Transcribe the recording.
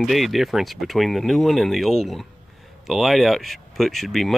Day difference between the new one and the old one. The light output should be much.